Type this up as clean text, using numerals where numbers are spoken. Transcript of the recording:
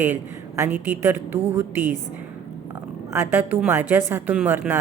आणि ती तर तू होतीस. आता तू माझ्याच हातून मरणार.